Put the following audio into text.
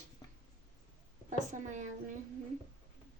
Basama yazmıyor. Hı.